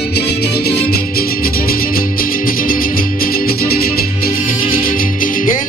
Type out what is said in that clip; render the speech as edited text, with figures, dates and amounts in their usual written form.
Que